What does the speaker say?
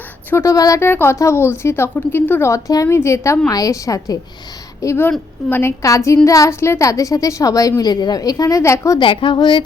ছোটোবেলাটার কথা বলছি, তখন কিন্তু রথে আমি যেতাম মায়ের সাথে এবং মানে কাজিনরা আসলে তাদের সাথে সবাই মিলে যেতাম। এখানে দেখো দেখা হয়ে।